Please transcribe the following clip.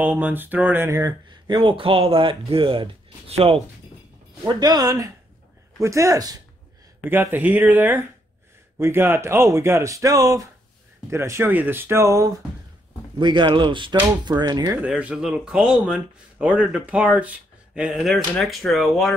Colemans, throw it in here, and we'll call that good. So we're done with this. We got the heater there. We got a stove. Did I show you the stove? We got a little stove for in here. There's a little Coleman. Ordered the parts, and there's an extra water.